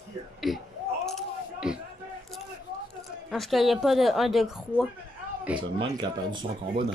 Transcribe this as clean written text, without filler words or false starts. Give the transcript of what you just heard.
Parce qu'il n'y a pas de 1 de croix. C'est de même qui a perdu son combat dans.